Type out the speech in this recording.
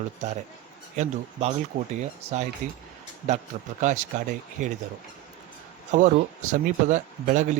ಹೇಳುತ್ತಾರೆ ಎಂದು ಬಾಗಲಕೋಟೆಯ ಸಾಹಿತಿ ಡಾಕ್ಟರ್ ಪ್ರಕಾಶ್ ಖಾಡೆ ಹೇಳಿದರು. ಅವರು ಸಮೀಪದ ಬೆಳಗಲಿ.